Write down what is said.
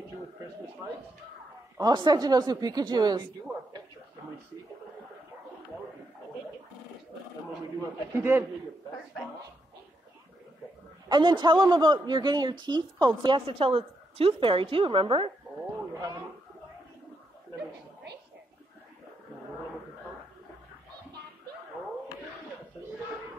With Christmas lights? Oh, Santa knows who Pikachu is. When we do our picture, can we see him in the picture? That would be cool. And when we do our picture, He did. We do your best smile. And then tell him about you're getting your teeth pulled. So he has to tell the tooth fairy too, remember? Oh, you're having. Let me see. Oh, yeah. So you're gonna